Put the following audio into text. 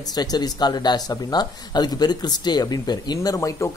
Structure is called dash அப்படின்னா அதுக்கு பேரு கிறிஸ்டே அப்படின்னு பேர். இன்னர்.